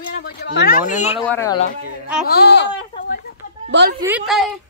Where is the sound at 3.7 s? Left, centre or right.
Right.